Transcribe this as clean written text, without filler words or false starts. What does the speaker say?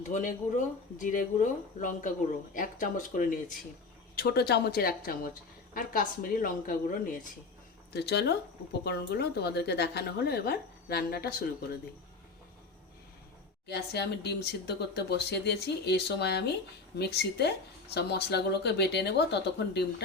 ধনে গুঁড়ো, জিরে গুঁড়ো, লঙ্কা গুঁড়ো 1 চামচ করে নিয়েছি, ছোট চামচের 1 চামচ, আর কাশ্মীরি লঙ্কা গুঁড়ো নিয়েছি। তো চলো উপকরণগুলো তোমাদেরকে দেখানো হলো, এবার রান্নাটা শুরু করে দিই। গ্যাসে আমি ডিম সিদ্ধ করতে বসিয়ে দিয়েছি। এই সময় আমি মিক্সিতে সব মশলাগুলোকে বেটে নেব, ততক্ষণ ডিমটা।